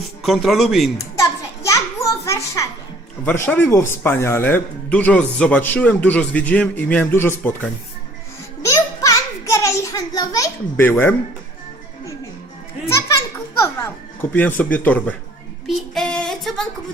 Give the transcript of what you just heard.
Kontra Lubin. Dobrze, jak było w Warszawie? W Warszawie było wspaniale, dużo zobaczyłem, dużo zwiedziłem i miałem dużo spotkań. Był pan w galerii handlowej? Byłem, Co pan kupował? Kupiłem sobie torbę. Co pan kupił?